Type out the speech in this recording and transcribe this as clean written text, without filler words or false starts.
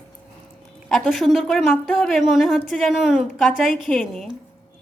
এত সুন্দর করে মাখতে হবে, মনে হচ্ছে যেন কাঁচাই খেয়ে নিই।